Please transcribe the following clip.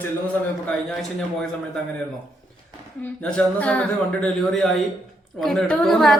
ചെല്ലുന്ന സമയം, ഇപ്പൊ കഴിഞ്ഞ ആഴ്ച ഞാൻ പോയ സമയത്ത് അങ്ങനെയായിരുന്നു. ഞാൻ ചെന്ന സമയത്ത് വണ്ടി ഡെലിവറി ആയി വന്ന് എടുത്തു.